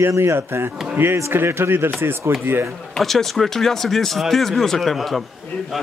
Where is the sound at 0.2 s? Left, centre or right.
Right.